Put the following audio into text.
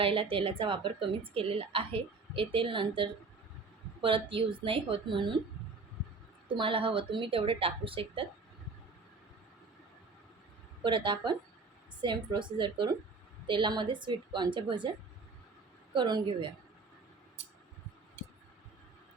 तेलाचा वापर कमीच केलेला आहे. हे तेल नंतर परत यूज नाही होत, म्हणून तुम्हाला हवं तुम्ही तेवढे टाकू शकतात. परत आपण सेम प्रोसिजर करून तेलामध्ये स्वीट कॉर्नचे भजे करून घेऊया.